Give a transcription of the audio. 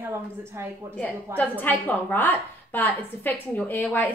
How long does it take? What does it look like? Doesn't take long, right? But it's affecting your airway.